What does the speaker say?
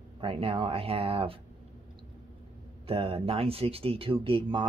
Right now I have the 960 2 gig